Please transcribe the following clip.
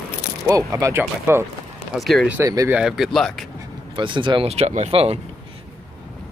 Whoa, I about dropped my phone. I was getting ready to say maybe I have good luck, but since I almost dropped my phone,